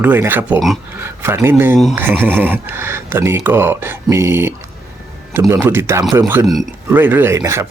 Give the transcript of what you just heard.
ด้วยนะครับผมฝากนิดนึง ตอนนี้ก็มี จำนวนผู้ติดตามเพิ่มขึ้นเรื่อยๆนะครับ